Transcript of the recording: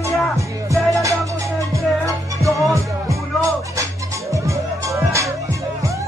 Se la damos en 3, 2, 1.